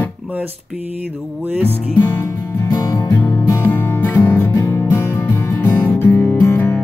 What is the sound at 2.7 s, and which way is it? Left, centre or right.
Music, left.